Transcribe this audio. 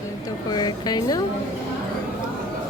Ito for Colonel.